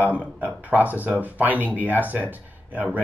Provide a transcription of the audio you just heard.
process of finding the asset.